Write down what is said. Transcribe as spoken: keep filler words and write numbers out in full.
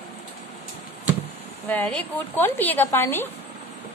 Very good. कौन पिएगा पानी?